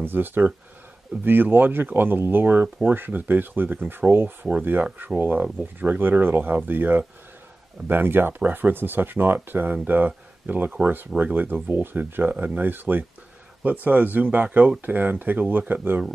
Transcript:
Transistor. The logic on the lower portion is basically the control for the actual voltage regulator that'll have the bandgap reference and such not, and it'll of course regulate the voltage nicely. Let's zoom back out and take a look at the